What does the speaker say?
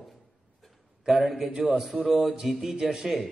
કારણ કે જો અસુરો જીતી જશે.